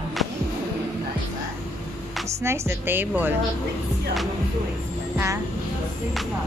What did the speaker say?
It's nice, the table. Huh?